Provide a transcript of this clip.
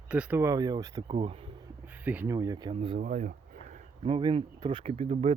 Тестував я ось таку фігню, як я називаю. Ну, він трошки підубитий.